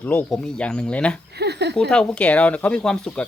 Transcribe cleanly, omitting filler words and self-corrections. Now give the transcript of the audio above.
โลกผมอีกอย่างหนึ่งเลยนะ ผู้เฒ่าผู้แก่เราเนี่ยเขามีความสุขกับ